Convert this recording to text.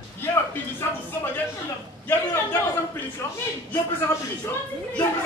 Ye ba punition, buzoba, nge pesa punition. Yo pesa punition. Yo pesa.